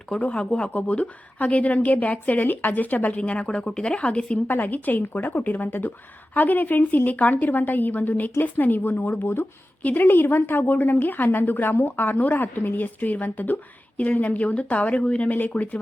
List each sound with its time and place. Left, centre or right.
0.2 s a woman's voice: left
3.2 s speech: left
4.4 s a woman's voice: left
9.2 s speech: left
9.8 s a woman's voice: left
15.3 s a woman's voice: left